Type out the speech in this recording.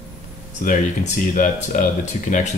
So there you can see that the two connections